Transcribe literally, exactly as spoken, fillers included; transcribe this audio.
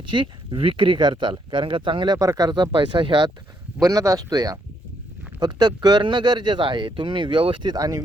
ची विक्री करचाल, कारण का चांगल्या प्रकारचा पैसा ह्यात बनत असतो. या फक्त करणं गरजेचं आहे. तुम्ही व्यवस्थित आणि.